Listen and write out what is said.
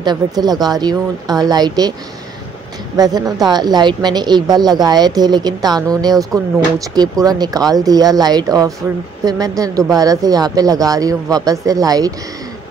फटाफट से लगा रही हूँ लाइटें। वैसे ना लाइट मैंने एक बार लगाए थे, लेकिन तानू ने उसको नोच के पूरा निकाल दिया लाइट, और फिर मैं दोबारा से यहाँ पे लगा रही हूँ वापस से लाइट।